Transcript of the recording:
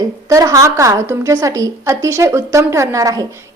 तर हा काळ तुमच्यासाठी अतिशय उत्तम ठरणार आहे.